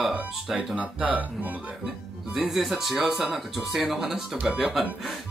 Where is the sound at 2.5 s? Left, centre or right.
Centre.